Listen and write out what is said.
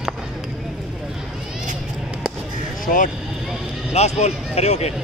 Shot, last ball, खड़े होके।